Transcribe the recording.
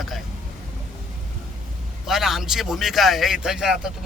काय, पण आमची भूमिका आहे इथं जे आता तुम्ही.